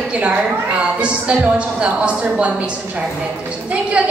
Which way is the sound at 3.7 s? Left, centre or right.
Centre.